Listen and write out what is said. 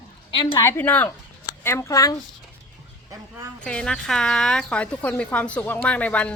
แอมหลายพี่น้อง แอมคลัง แอมคลั่ง โอเคนะคะ ขอให้ทุกคนมีความสุขมาก ๆ ในวัน